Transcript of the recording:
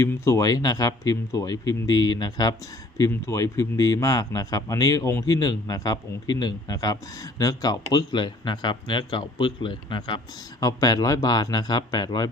พิมพ์สวยนะครับ พิมพ์สวยพิมพ์ดีนะครับ พิมพ์สวยพิมพ์ดีมากนะครับ อันนี้องค์ที่1นะครับ องค์ที่1นะครับ เนื้อเก่าปึ๊กเลยนะครับ เนื้อเก่าปึ๊กเลยนะครับ เอา800 บาทนะครับ800